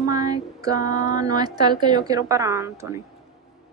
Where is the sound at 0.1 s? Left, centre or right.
Centre.